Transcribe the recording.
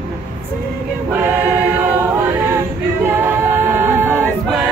Singing way over in Beulah.